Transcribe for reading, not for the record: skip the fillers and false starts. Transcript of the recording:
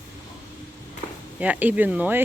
Ja, ich bin neu.